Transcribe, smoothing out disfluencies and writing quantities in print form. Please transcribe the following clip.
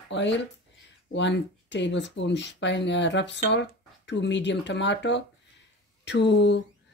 oil, 1 tablespoon rough salt, 2 medium tomato, 2.